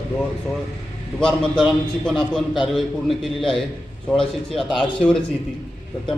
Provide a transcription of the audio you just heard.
दुबार मतदारांची पण आपण कार्यवाही पूर्ण केलेली आहे. 1600ची आता 800वरच येतील. तर त्या.